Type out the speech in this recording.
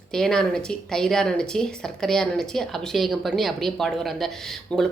தேனாக நினச்சி, தயிராக நினச்சி, சர்க்கரையாக நினச்சி அபிஷேகம் பண்ணி அப்படியே பாடுவார். அந்த உங்களுக்கு.